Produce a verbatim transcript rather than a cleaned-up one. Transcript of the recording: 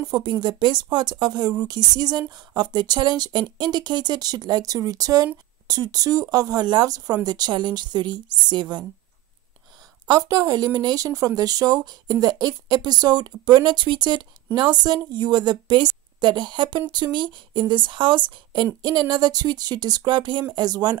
For being the best part of her rookie season of the challenge and indicated she'd like to return to two of her loves from the Challenge thirty-seven. After her elimination from the show in the eighth episode, Berna tweeted, "Nelson, you were the best that happened to me in this house," and in another tweet she described him as one